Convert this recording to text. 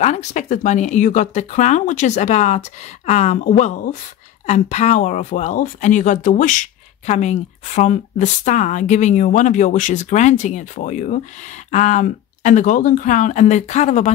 Unexpected money. You got the crown, which is about wealth and power of wealth, and you got the wish coming from the star, giving you one of your wishes, granting it for you. And the golden crown and the card of abundance.